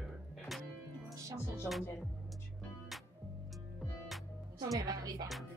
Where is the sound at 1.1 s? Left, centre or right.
Right.